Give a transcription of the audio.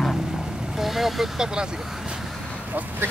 Få med och putta på den här sidan. Ja, det.